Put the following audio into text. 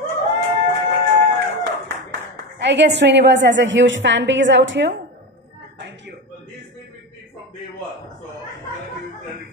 I guess Srinivas has a huge fan base out here. Thank you. Well, he's been with me from day one, so I'm gonna give him credit.